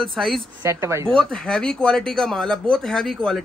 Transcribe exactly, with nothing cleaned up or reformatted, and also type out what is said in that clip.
Size set wise है ना। बहुत हैवी क्वालिटी का माल है, बहुत हैवी क्वालिटी।